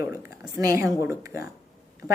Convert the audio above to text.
കൊടുക്കുക, സ്നേഹം കൊടുക്കുക. അപ്പം.